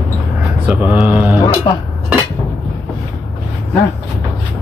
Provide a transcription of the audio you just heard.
Saka Wala pa. Na.